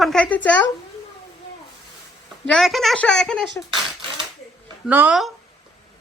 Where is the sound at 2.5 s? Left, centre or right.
Centre.